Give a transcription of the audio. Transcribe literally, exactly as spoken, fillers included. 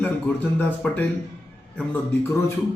ગોરધનદાસ પટેલ એમનો દીકરો છું.